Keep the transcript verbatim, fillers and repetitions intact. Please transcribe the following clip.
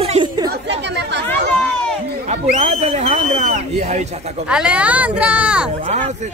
No sé qué me pasó. Apurate, Alejandra. Y esa bicha está como... ¡Alejandra!